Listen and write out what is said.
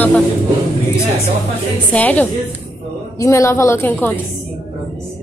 Sério? De menor valor que eu encontro.